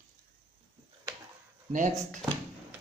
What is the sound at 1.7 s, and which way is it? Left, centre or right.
Speech, right.